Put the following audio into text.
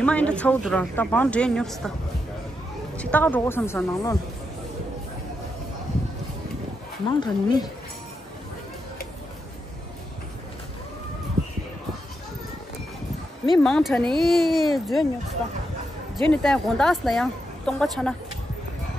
མ་ཨེ་འདྲ་ཚ་བོ་འདུག་ར། ད་བང་འདྲེ་ཉོབ་སི་ད། ཅིག་ལྟ་ག་འགྲོ་གོ་བསམ་ས་ནང་ལོགས་ལ། མང་དྲགས་ནི་མི། མི་མང་དྲགས་ནི་འཛུལ་ཉོབ་སི་ད། རྗེས་ནས་ལྟ་ཡང་དགོང་དག་ལ་ཡང་སྟོང་པ་ཆགས་ན།